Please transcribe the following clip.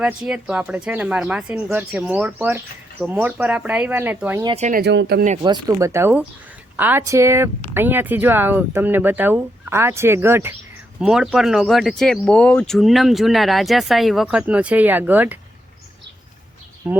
છીએ તો આપણે છે ને મારા માસીનું ઘર છે મોડ પર. તો મોડ પર આપણે આવ્યા ને તો અહીંયા છે ને જો હું તમને એક વસ્તુ બતાવું. આ છે અહીંયાથી જો આ તમને બતાવું, આ છે ગઢ, મોડ પરનો ગઢ છે. બહુ જૂનામ જૂના રાજાશાહી વખતનો છે આ ગઢ.